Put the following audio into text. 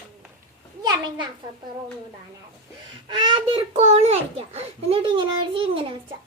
ഈ അമ്മയ്ക്ക് നക്ഷത്രമൊന്നും ഇടാനാണ്. ആദ്യം ഒരു കോണ് വരയ്ക്കാം, എന്നിട്ട് ഇങ്ങനെ വരച്ച് ഇങ്ങനെ വരച്ച.